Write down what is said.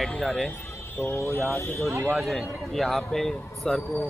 जा रहे हैं। तो यहाँ के जो रिवाज है कि यहाँ पे सर को।